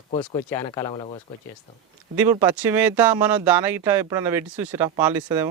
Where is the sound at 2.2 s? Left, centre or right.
Centre.